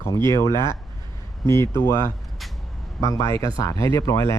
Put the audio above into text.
ของเยลและ มีตัว บางใบกันสาดให้เรียบร้อยแล้ว